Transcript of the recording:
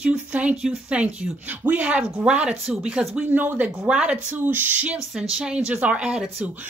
You, thank you, thank you. We have gratitude because we know that gratitude shifts and changes our attitude.